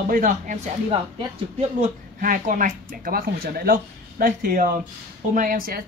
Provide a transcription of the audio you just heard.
Bây giờ em sẽ đi vào test trực tiếp luôn hai con này để các bác không phải chờ đợi lâu. Đây thì hôm nay em sẽ